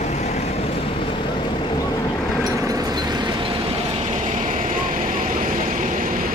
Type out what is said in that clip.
(no speech)